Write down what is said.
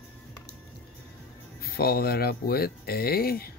Follow that up with a